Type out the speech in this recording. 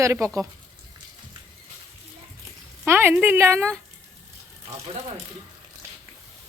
കയറി പൊക്കോ. ആ, എന്തില്ലാന്ന്? അവിടെ.